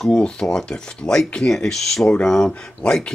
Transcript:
School thought that light can't slow down, light